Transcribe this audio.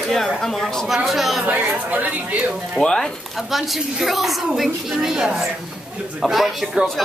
Yeah, I'm awesome. What did you do? What? A bunch of girls in bikinis. A bunch of girls.